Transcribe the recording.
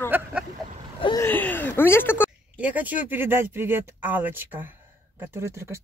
У меня ж такой... Я хочу передать привет Аллочка, которая только что.